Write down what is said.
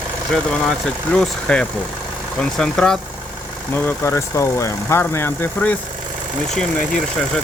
G12 Хепу. Концентрат ми використовуємо. Гарний антифриз, нічим не гірше.